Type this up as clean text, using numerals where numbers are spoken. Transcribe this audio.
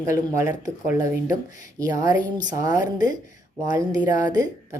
வளர்த்து கொள்ள வேண்டும். யாரையும் சார்ந்து வாழ்ந்திராது.